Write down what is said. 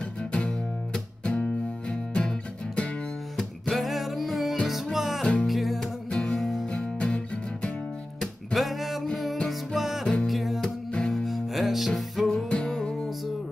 Bad moon is white again. Bad moon is white again. As she falls.